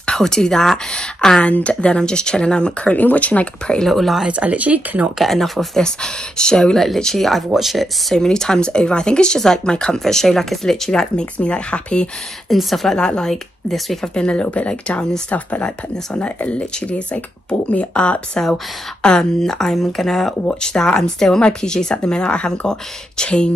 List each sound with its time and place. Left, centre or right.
0.0 s speech: centre
1.4 s speech: left
2.9 s speech: left
3.8 s speech: centre
4.3 s speech: right
5.2 s speech: centre
5.8 s speech: centre
8.2 s speech: centre
11.3 s speech: left
12.4 s speech: centre
12.9 s speech: centre
14.0 s speech: left